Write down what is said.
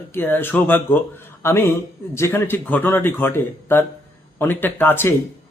সৌভাগ্য, আমি যেখানে ঠিক ঘটনাটি ঘটে তার অনেকটা কাছেই।